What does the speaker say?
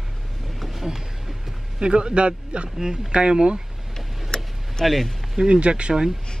Ikaw, Dad, kaya mo? Alin? Yung injection?